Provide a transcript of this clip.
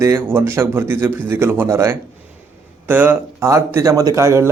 वनरक्षक भरतीचे फिजिकल होणार आहे. तर आज त्याच्यामध्ये काय घडलं?